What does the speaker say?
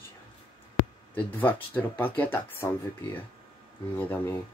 Te dwa czteropaki ja tak sam wypiję. Nie dam jej.